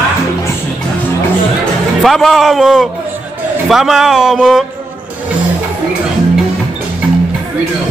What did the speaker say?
Fama ɔmo. Fama ɔmo.